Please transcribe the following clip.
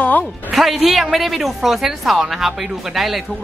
อง ใครที่ยังไม่ได้ไปดู Frozen 2 นะคะ ไปดูกันได้เลยทุก